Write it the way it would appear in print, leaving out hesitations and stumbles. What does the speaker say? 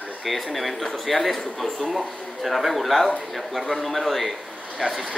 Lo que es en eventos sociales, su consumo será regulado de acuerdo al número de asistentes.